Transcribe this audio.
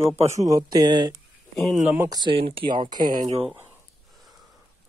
जो पशु होते हैं इन नमक से इनकी आंखें हैं जो।